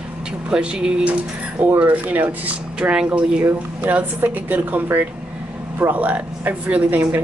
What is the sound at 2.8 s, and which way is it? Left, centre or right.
Speech, right.